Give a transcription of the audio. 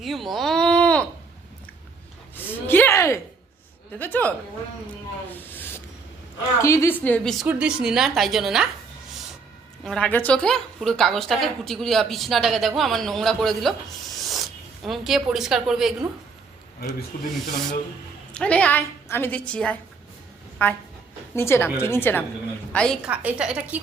কি মা, কি রে? দেখেছো কি দিসনি? বিস্কুট দিসনি না, তাই জন্য না রাগের চোখে পুরো কাগজটাকে কুটি কুটি, আর বিছনাটাকে দেখো আমার নোংরা করে দিল। কে পরিষ্কার করবে এগুলো? আরে বিস্কুট দিয়ে নিচে নামিয়ে দাও তো। আরে আয়, আমি দিচ্ছি, আয় আয়, নিচে নাম, তুই নিচে নাম। আর এটা এটা কি?